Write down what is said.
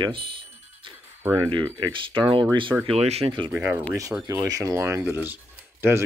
Yes. We're going to do external recirculation because we have a recirculation line that is designated.